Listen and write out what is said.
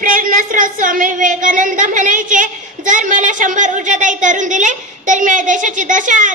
प्रेरणास्रोत स्वामी विवेकानंद म्हणायचे, जर मला 100 ऊर्जादायी तरुण दिले तर मी या देशाची दशा.